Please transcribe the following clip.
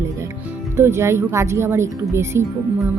যায়। তো যাই হোক, আজকে আবার একটু বেশি।